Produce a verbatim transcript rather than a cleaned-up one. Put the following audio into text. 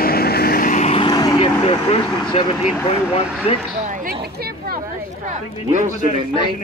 He gets there first in seventeen point one six. Take the camper off. Wilson in nineteen.